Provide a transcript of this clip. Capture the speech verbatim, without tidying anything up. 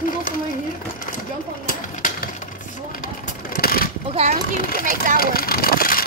Can go from right here, jump on that, go on that. Okay, I don't think we can make that one.